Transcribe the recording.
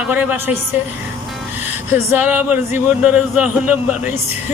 সাগরে বাসাইছে, যারা আমার জীবনটারে জাহান্নাম বানাইছে।